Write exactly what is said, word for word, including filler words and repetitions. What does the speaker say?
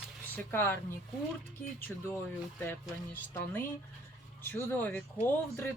Шикарні куртки, чудові утеплені штани, чудові ковдри.